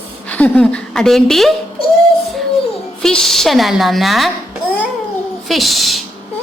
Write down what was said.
అదేంటి? ఫిష్ అనాలి నాన్న, ఫిష్.